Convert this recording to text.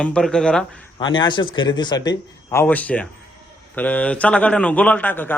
संपर्क करा आणि अशाच खरेदीसाठी अवश्य या. तर चला गाड्यानो, गुलाल टाका का.